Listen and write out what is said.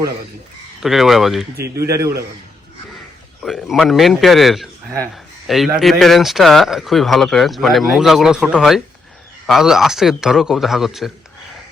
উড়াবাজি। দুটোই উড়াবাজি। জি, দুইটারই উড়াবাজি। মানে মেন পেয়ারের। হ্যাঁ। এই প্যারেন্টসটা খুবই ভালো প্যারেন্টস, মানে মোজাগুলো ছোট হয়। আজ থেকে ধরো কবুতর হাঁক হচ্ছে।